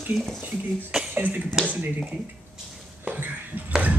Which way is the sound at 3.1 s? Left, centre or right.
Right.